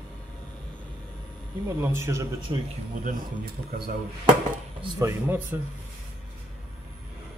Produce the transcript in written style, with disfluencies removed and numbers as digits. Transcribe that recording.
I modląc się, żeby czujki w budynku nie pokazały swojej mocy.